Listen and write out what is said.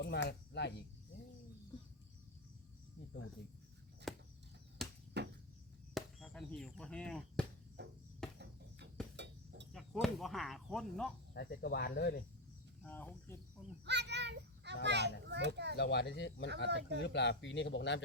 นมาไล่อีก เอ๊ะ นี่ตูดอีก ถ้ากันหิวก็แห้ง จะคนก็หาคนเนาะ ใช้เสร็จก็หวานเลยนี่ หกเจ็ดคน มาหวานนะปึ๊บเราหวานได้สิมันอาจจะคือหรือเปล่าปีนี้เขาบอกน้ำ